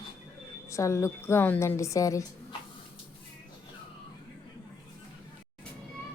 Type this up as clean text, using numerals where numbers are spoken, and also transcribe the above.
చాలా లుక్గా ఉందండి శారీ.